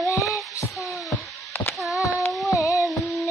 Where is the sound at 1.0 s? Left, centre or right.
Left.